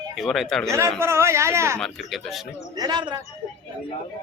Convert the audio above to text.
ఎవరైతే అడగలేదు. మార్కెట్కి అయితే వచ్చినాయి.